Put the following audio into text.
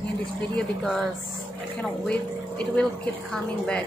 In this video because I cannot wait. It will keep coming back.